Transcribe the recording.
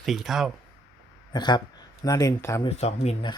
4 เท่า นะครับ หน้าเลนส์ 3.2 มิลนะ